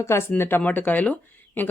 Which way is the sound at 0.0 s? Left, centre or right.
Left.